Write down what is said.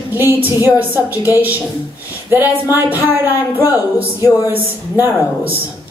Lead to your subjugation, that as my paradigm grows, yours narrows.